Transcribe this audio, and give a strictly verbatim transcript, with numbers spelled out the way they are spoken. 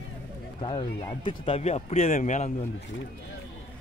அடிச்சு தவி அப்படியே மேலே வந்து வந்துச்சு.